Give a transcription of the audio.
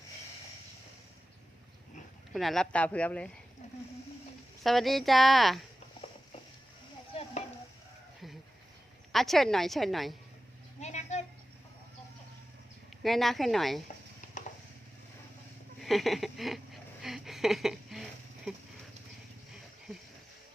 คุณน่ะรับตาเพือบเลย สวัสดีจ้า อ่ะเชิญหน่อยเชิญหน่อย เงยหน้าขึ้น เงยหน้าขึ้นหน่อย